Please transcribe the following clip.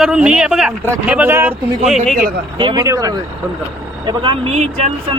करून मी हे बघा, हे बघा, तुम्ही कॉन्टॅक्ट केला का? हे व्हिडिओ बंद करा रे, बंद करा. हे बघा, मी जल.